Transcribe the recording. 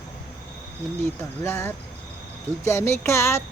ยินดีต้อนรับ ถูกใจไหมครับ